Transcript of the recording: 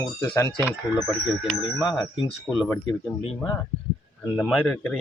கொடுத்து சன்ஷைன் ஸ்கூலில் படிக்க வைக்க முடியுமா? கிங்ஸ் ஸ்கூலில் படிக்க வைக்க முடியுமா? அந்த மாதிரி இருக்கிற.